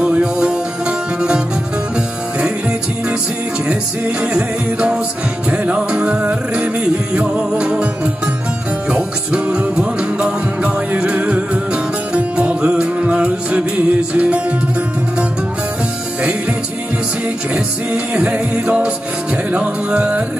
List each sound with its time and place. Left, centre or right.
0.0 s music: centre
4.2 s music: centre
17.9 s music: centre